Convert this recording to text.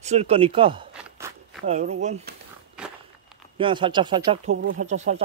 쓸 거니까, 이런 건 그냥 살짝 살짝 톱으로 살짝 살짝.